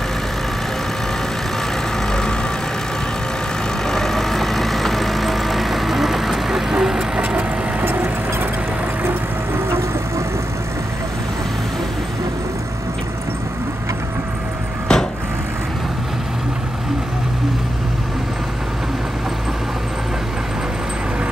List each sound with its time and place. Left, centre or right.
3.8 s vehicle: centre
7.2 s vehicle: right
7.8 s vehicle: right
9.0 s vehicle: right
14.9 s vehicle: centre